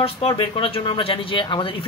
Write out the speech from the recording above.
Horse power বের করার জন্য আমরা জানি যে আমাদের।